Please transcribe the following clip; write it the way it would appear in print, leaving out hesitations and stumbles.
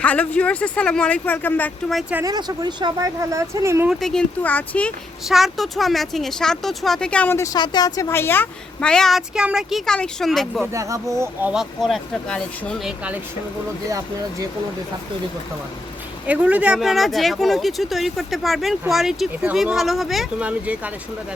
Hello viewers, আসসালামু আলাইকুম, welcome back to my channel. আশা করি সবাই ভালো আছেন। এই মুহূর্তে কিন্তু আছি সার্থ ছোঁয়া ম্যাচিংয়ে। সার্থ ছোঁয়া থেকে আমাদের সাথে আছে ভাইয়া। ভাইয়া, আজকে আমরা কি কালেকশন দেখব? আজকে দেখাবো অবাক করা একটা কালেকশন। এই কালেকশনগুলো দিয়ে আপনারা যে কোনো ড্রেসআপ তৈরি করতে পারবেন। এগুলো দিয়ে আপনারা যে কোনো কিছু তৈরি করতে পারবেন। কোয়ালিটি খুবই ভালো হবে। প্রথমে আমি যে কালেকশনটা।